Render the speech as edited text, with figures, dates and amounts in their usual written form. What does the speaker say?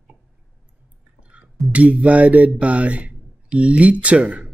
divided by liter.